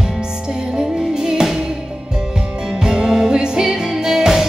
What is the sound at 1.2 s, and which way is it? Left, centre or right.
Music, centre.